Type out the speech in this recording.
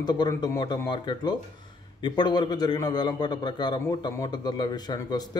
Anantapuram tomato మార్కెట్లో ఇప్పటి వరకు జరిగిన వేలంపాట ప్రకారము టమోటా ధరల విషయానికి వస్తే.